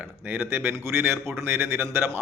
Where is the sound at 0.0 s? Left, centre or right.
Right.